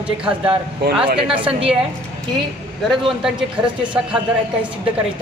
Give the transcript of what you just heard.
खासदार. आज त्यांना संधी आहे की गरजवंतांचे खरंच ते खासदार आहेत काही सिद्ध करायचे.